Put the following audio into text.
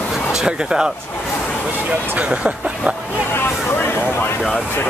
Check it out. Oh my God, check